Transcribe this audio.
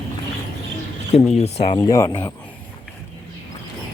จะมีอยู่3ยอดนะครับ